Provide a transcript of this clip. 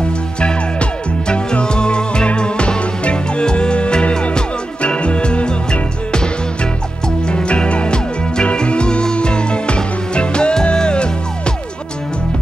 Lord, yeah, yeah, yeah. Ooh, yeah.